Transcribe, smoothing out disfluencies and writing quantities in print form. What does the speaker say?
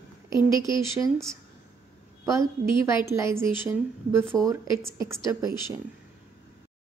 Indications: pulp devitalization before its extirpation.